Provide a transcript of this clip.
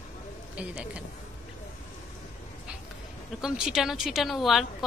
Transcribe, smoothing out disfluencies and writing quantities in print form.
এই যে দেখেন, এরকম ছিটানো ছিটানো ওয়ার্ক।